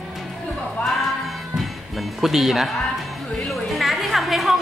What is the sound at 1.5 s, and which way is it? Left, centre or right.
Music, centre.